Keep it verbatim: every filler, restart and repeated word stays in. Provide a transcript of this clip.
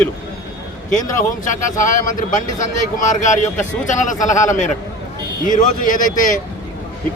కేంద్ర హోంశాఖ సహాయ మంత్రి బండి సంజయ్ కుమార్ గారి యొక్క సూచనల సలహాల మేరకు ఈరోజు ఏదైతే.